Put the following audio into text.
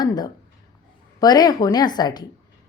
बरे होण्यासाठी.